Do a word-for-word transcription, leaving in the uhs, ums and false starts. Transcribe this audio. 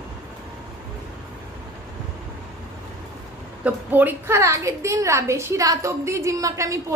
তো পরীক্ষার আগের দিন বেশি রাত অবধি জিম্মাকে আমি।